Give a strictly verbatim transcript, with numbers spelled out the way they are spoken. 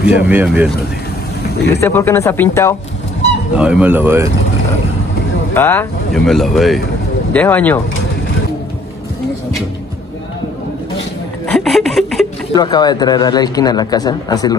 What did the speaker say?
Bien, bien, bien. ¿Y usted por qué no está pintado? No, yo me lavé. ¿Ah? Yo me lavé. ¿Ya se bañó? Lo acaba de traer a la esquina de la casa, así lo